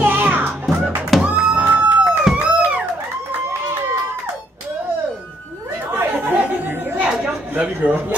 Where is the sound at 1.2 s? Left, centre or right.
Right.